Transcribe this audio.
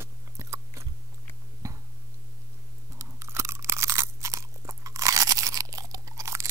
(no speech)